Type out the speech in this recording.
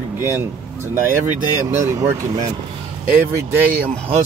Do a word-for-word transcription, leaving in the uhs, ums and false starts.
Again tonight. Every day I'm really working, man. Every day I'm hustling.